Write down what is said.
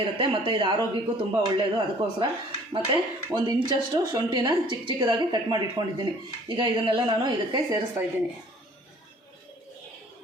ಇರುತ್ತೆ ಮತ್ತು ಇದು ಆರೋಗ್ಯಕ್ಕೂ ತುಂಬ ಒಳ್ಳೆಯದು. ಅದಕ್ಕೋಸ್ಕರ ಮತ್ತು 1 ಇಂಚಷ್ಟು ಶುಂಠಿನ ಚಿಕ್ಕ ಚಿಕ್ಕದಾಗಿ ಕಟ್ ಮಾಡಿ ಇಟ್ಕೊಂಡಿದ್ದೀನಿ. ಈಗ ಇದನ್ನೆಲ್ಲ ನಾನು ಇದಕ್ಕೆ ಸೇರಿಸ್ತಾ ಇದ್ದೀನಿ.